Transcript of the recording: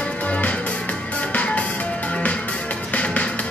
(no speech)